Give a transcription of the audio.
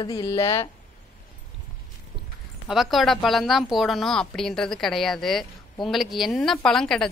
இல்லை, அவக்கோடா பழம் தான் போடணும் அப்படின்றது கிடையாது. உங்களுக்கு என்ன பழம்.